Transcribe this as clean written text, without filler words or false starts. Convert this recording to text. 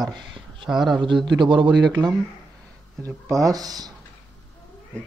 4, আর যদি দুইটা বরাবরই রাখলাম, এই যে 5।